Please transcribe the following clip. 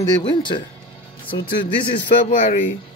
The winter. So this is February.